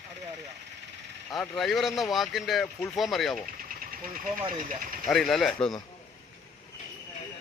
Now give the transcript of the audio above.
അറിയാം. ആ ഡ്രൈവർ എന്ന വാക്കിന്റെ ഫുൾ ഫോം അറിയാവോ? ഫുൾ ഫോം അറിയില്ല. അറിയില്ല അല്ലേ? ഇവിടെ നിന്ന്.